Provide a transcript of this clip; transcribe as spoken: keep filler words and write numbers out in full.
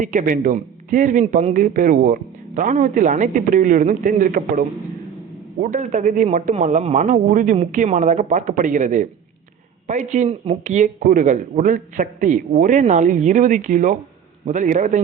வேண்டும். தேர்வின் பங்கு பெறுவோர் இராணுவத்தில் அனைத்து பிரிவிலிருந்தும் தேர்ந்தெடுக்கப்படும். உடல் தகுதி மட்டுமல்ல, மன உறுதி முக்கியமானதாக பார்க்கப்படுகிறது. பயிற்சியின் முக்கிய கூறுகள்: உடல் சக்தி. ஒரே நாளில் இருபது கிலோ முதல் இருபத்தைந்து.